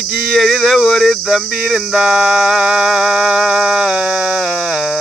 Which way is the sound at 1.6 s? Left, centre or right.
Centre.